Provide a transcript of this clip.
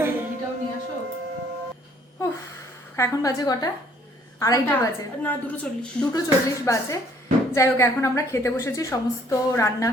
ঘিটাও নিয়ে আসো। উফ, এখন বাজে কটা? 2:30 বাজে। না, 2:40। 2:40 বাজে। যাই হোক, এখন আমরা খেতে বসেছি। সমস্ত রান্না।